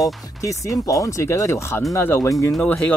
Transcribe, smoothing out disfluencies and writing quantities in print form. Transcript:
鐵線綁住嘅嗰條痕啦，就永遠都喺個。